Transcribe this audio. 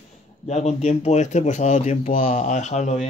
Ya con tiempo este, pues ha dado tiempo a dejarlo bien.